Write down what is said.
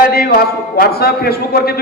WhatsApp, फेसबुकवरती.